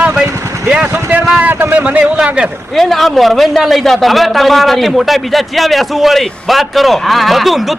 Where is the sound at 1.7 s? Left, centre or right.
Right.